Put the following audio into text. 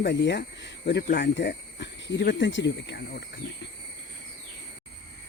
വലിയ ഒരു പ്ലാന്റ് 25 രൂപയ്ക്കാണ് കൊടുക്കുന്നത്.